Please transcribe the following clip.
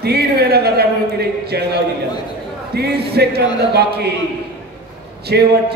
3 वेळा गदा मिळून दिले जळगाव जिल्ह्याला. 30 सेकंद बाकी. शेवट.